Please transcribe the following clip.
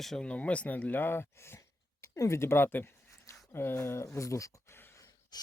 Навмисне для, ну, відібрати воздушку.